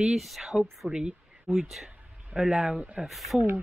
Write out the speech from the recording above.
This hopefully would allow a full